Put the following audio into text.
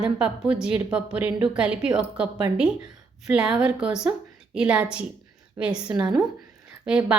బాదం పప్పు, జీడిపప్పు రెండు కలిపి 1 కప్పు అండి. ఫ్లేవర్ కోసం ఇలాచి వేస్తున్నాను.